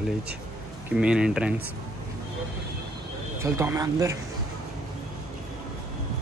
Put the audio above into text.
College की main entrance. चलता हूँ मैं अंदर।